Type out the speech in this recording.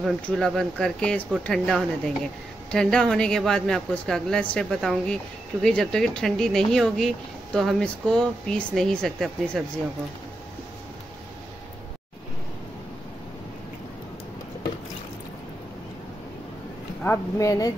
हम चूल्हा बंद करके इसको ठंडा होने देंगे। ठंडा होने के बाद मैं आपको इसका अगला स्टेप बताऊंगी, क्योंकि जब तक ये ठंडी नहीं होगी तो हम इसको पीस नहीं सकते अपनी सब्जियों को। अब मैंने